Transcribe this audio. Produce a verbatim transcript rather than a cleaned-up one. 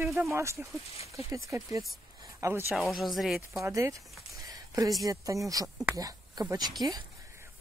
Домашних хоть капец-капец. Алыча уже зреет, падает. Привезли от Танюши, бля, кабачки.